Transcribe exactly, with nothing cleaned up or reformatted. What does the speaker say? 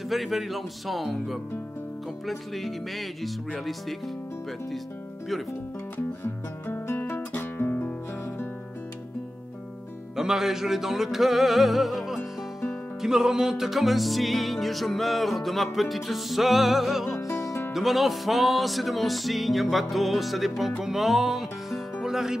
A very, very long song. Completely image is realistic, but it's beautiful. La marée, je l'ai dans le cœur, qui me remonte comme un cygne. Je meurs de ma petite sœur, de mon enfance et de mon cygne. Un bateau, ça dépend comment on l'arrive.